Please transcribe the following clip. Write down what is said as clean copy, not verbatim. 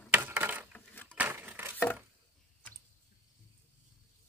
(no speech)